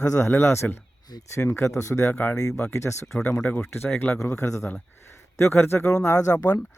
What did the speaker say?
खर्च झालेला असेल, शेणखत असू द्या, काळी, बाकीच्या छोट्या मोठ्या गोष्टीचा 1 लाख रुपये खर्च झाला. तो खर्च करून आज आपण.